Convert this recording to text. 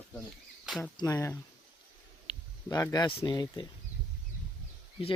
కాస్తున్నాయా? బాగా కాసినాయి అయితే.